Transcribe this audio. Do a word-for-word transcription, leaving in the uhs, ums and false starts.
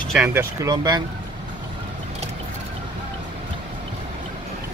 Csendes különben.